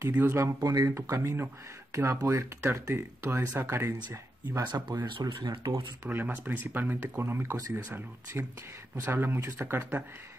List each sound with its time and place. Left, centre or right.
0.2 s speech: right
0.6 s speech: right
2.6 s speech: right
4.6 s speech: right
6.0 s speech: right